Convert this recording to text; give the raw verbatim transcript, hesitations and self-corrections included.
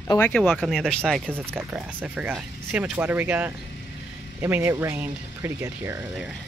Oh, I could walk on the other side 'cause it's got grass. I forgot. See how much water we got? I mean, it rained pretty good here earlier.